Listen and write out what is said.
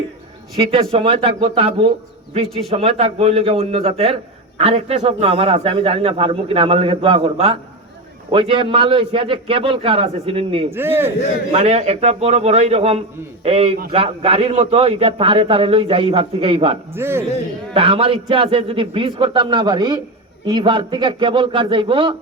শীতের সময় থাকবো তাবু, বৃষ্টির সময় থাকবো ওই লোকে অন্য জাতের। আরেকটা স্বপ্ন আমার আছে, আমি জানি না পারবো কিনা, আমার লেগে দোয়া করবা। ওই যে মালয়েশিয়া যে কেবল কার আছে চিনেননি? মানে একটা বড় বড় এরকম এই গাড়ির মতো, এটা তারে তারে লই যাই ইভার থেকে ইভার। তা আমার ইচ্ছা আছে যদি ব্রিজ করতাম না পারি, ইভার থেকে কেবল কার যাইবো।